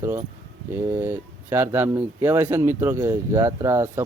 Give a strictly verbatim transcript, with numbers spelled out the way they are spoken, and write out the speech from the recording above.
મિત્રો, જે ચારધામની કહેવાય છે ને મિત્રો કે યાત્રા.